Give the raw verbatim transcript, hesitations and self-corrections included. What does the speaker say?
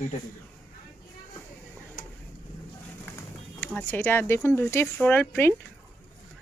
দুইটা ডিজাইন। আচ্ছা, এটা দেখুন দুইটাই ফ্লোরাল প্রিন্ট।